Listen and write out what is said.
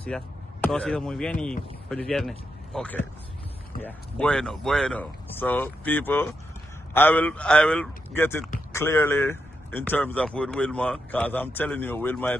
Todo ha sido muy bien y feliz viernes. Okay. Yeah. Bueno, bueno. So people, I will get it clearly in terms of with Wilmar, because I'm telling you, Wilmar.